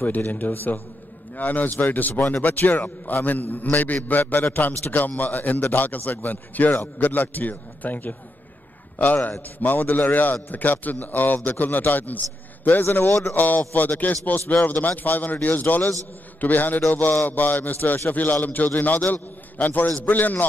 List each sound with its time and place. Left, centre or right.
0.0 s a man's voice: left